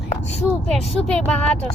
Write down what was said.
Супер, супер багато.